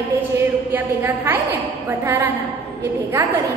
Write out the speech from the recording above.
જે રૂપિયા ભેગા થાય ને વધારાના, એ ભેગા કરીને.